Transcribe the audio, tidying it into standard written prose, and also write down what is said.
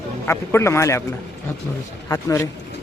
आपलं कुठला माल आहे आपला? हातनोरे.